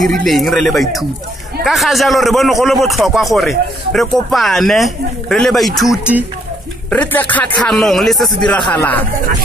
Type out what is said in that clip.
Dirileng re le baithuti. Ka ga jalo re bone go le botlhokwa gore re kopane re le baithuti, re tle kgatlhanong le se se diragalang.